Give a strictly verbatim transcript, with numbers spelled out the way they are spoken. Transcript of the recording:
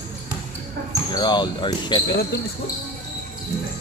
Gerald Archete. Pero doon school.